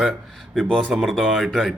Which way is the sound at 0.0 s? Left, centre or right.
Centre.